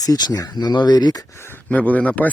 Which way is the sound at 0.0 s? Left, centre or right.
Left.